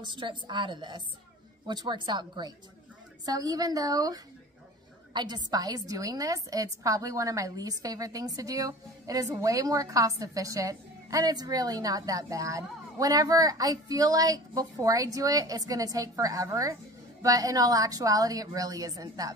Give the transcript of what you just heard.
Strips out of this, which works out great. So even though I despise doing this, it's probably one of my least favorite things to do. It is way more cost efficient and it's really not that bad. Whenever I feel like before I do it, it's going to take forever, but in all actuality, it really isn't that